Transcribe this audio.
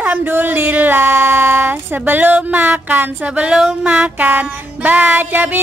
Alhamdulillah. Sebelum makan, sebelum makan, baca.